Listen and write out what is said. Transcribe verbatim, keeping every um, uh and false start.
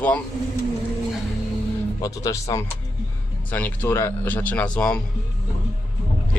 Złom, bo tu też są co niektóre rzeczy na złom.